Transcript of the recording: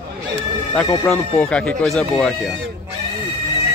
Tá comprando porco aqui, coisa boa aqui, ó.